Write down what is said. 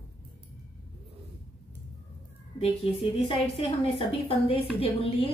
देखिए सीधी साइड से हमने सभी फंदे सीधे बुन लिए।